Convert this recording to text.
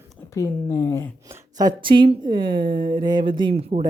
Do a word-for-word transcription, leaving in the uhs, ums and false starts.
പിന്നെ സച്ചിയും രേവതിയും കൂടെ.